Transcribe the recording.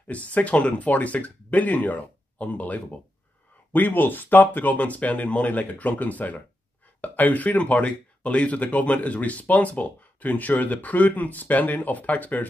Is €646 billion. Unbelievable. We will stop the government spending money like a drunken sailor. The Irish Freedom Party believes that the government is responsible to ensure the prudent spending of taxpayers'